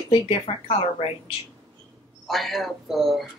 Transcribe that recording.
Different color range. I have